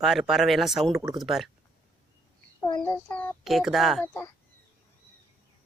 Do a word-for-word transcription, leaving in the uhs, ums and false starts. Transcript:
பாரு, பறவையெல்லாம் சவுண்டு கொடுக்குது பாரு. கேக்குதா?